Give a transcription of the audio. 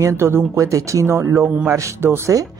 De un cohete chino Long March 2C.